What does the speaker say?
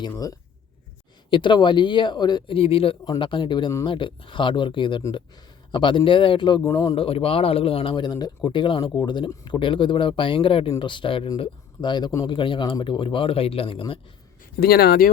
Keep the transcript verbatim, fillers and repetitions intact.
ചെയ്യുന്നത്. ഇത്ര വലിയ ഒരു രീതിയിൽ ഉണ്ടാക്കാനായിട്ട് ഇവർ നന്നായിട്ട് ഹാർഡ് വർക്ക് ചെയ്തിട്ടുണ്ട്. അപ്പോൾ അതിന്റേതായിട്ടുള്ള ഗുണമുണ്ട്. ഒരുപാട് ആളുകൾ കാണാൻ വരുന്നുണ്ട്. കുട്ടികളാണ് കൂടുതലും. കുട്ടികൾക്ക് ഇതിവിടെ ഭയങ്കരമായിട്ട് ഇൻട്രസ്റ്റ് ആയിട്ടുണ്ട്. അതായത് ഇതൊക്കെ നോക്കിക്കഴിഞ്ഞാൽ കാണാൻ പറ്റും, ഒരുപാട് ഹൈറ്റിലാണ് നിൽക്കുന്നത്. ഇത് ഞാൻ ആദ്യമേ.